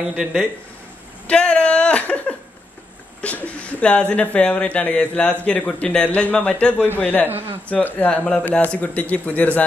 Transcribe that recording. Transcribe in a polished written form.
വാങ്ങിയിട്ടുണ്ട്. ലാസിന്റെ ഫേവറേറ്റ് ആണ് കേസ്. ലാസിക്ക് ഒരു കുട്ടി ഉണ്ടായിരുന്നില്ല, മറ്റേ പോയില്ലേ. സോ നമ്മളെ ലാസി കുട്ടിക്ക് പുതിയൊരു സാധനം.